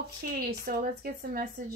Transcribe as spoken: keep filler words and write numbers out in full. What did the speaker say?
Okay, so let's get some messages.